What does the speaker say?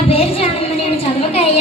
పేరు జానమ్మ. నేను చదవక.